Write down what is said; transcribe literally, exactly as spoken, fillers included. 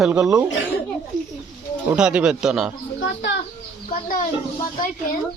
Fail করলু, উঠাতে পারতো না। কত কত কতই ফেল?